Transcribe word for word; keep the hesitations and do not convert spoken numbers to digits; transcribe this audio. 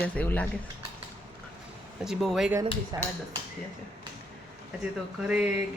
જશે એવું લાગે. હજી બહુ વાગ્યા નથી, સાડા દસ થયા છે. હજી તો ઘરે.